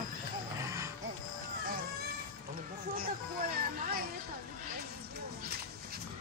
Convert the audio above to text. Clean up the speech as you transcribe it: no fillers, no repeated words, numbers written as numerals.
Что такое? Она это.